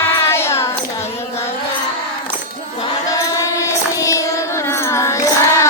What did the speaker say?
જય.